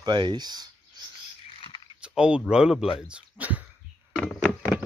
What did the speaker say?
Base. It's old rollerblades.